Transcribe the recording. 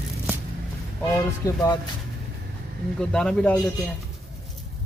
और उसके बाद इनको दाना भी डाल देते हैं।